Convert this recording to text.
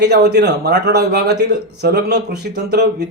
वतीनं मराठवाडा विभागातील संलग्न कृषी तंत्र.